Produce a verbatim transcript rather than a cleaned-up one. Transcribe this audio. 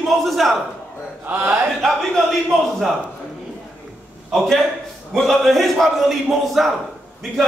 Moses out of it. All right. We're gonna leave Moses out of it. Okay? Well, uh, here's why we're gonna leave Moses out of it. Because